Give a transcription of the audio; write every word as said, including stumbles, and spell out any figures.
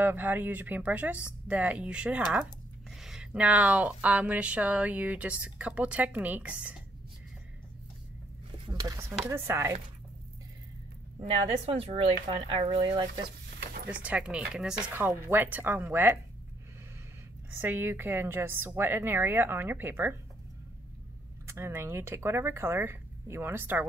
Of how to use your paintbrushes that you should have. Now I'm gonna show you just a couple techniques. I'm gonna put this one to the side. Now this one's really fun. I really like this, this technique, and this is called wet on wet. So you can just wet an area on your paper, and then you take whatever color you wanna start with.